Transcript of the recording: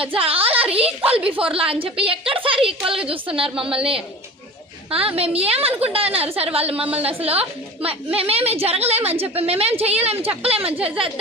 Sir, all are equal before law అని చెప్పి ఎక్కడ సార్ ఈక్వల్గా చూస్తున్నారు మమ్మల్ని? మేము ఏమనుకుంటున్నారు సార్ వాళ్ళు మమ్మల్ని అసలు? మేమేమి జరగలేమని చెప్పి, మేమేం చేయలేము, చెప్పలేమని చెప్పి.